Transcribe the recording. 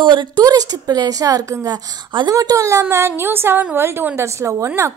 ஒரு டூரிஸ்ட் பிளேஸாக இருக்குங்க. அது மட்டும் இல்லாமல் நியூ 7 வேர்ல்டு ஒண்டர்ஸில் ஒன்றா.